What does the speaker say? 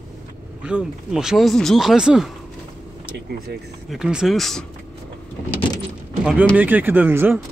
Машинаңыздын жылы кайсы? 2008. 2008. Объем 2,2 дедиңиз, а?